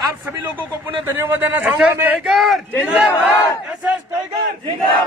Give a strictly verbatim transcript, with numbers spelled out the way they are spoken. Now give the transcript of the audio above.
आप सभी लोगों को पुनः धन्यवाद देना चाहूंगा मैं। टाइगर जिंदाबाद, S S tiger.